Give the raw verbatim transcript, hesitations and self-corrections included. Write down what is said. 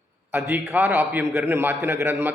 અધિકાર આપ્યો એમ કરીને માથ્થીના ગ્રંથમાં.